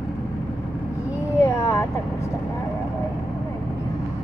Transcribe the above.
Yeah, I think we'll stop there really.